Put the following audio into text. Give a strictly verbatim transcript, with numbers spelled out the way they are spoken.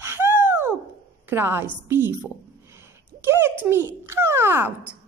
Help! Cries Bifo. Get me out!